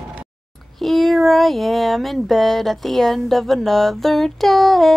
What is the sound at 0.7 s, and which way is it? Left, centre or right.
Speech, centre.